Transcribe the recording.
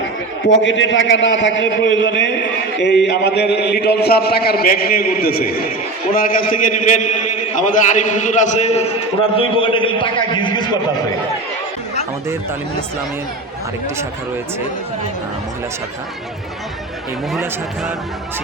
পকেটে টাকা না থাকলে প্রয়োজনে এই আমাদের লিটন স্যার টাকার ব্যাগ নিয়ে ঘুরতেছে, ওনার কাছ থেকে নেবেন। আমাদের আরিফ হুজুর আছে, ওনার দুই পকেটে গেলে টাকা ঘিস ঘিস করতেছে। আমাদের তালিমুল ইসলামের আরেকটি শাখা রয়েছে, মহিলা শাখা। এই মহিলা শাখার।